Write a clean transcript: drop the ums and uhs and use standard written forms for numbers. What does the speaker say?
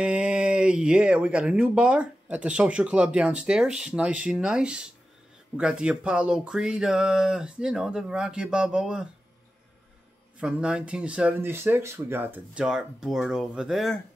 Yeah, we got a new bar at the social club downstairs. Nice and nice. We got the Apollo Creed, you know, the Rocky Balboa from 1976. We got the dartboard over there.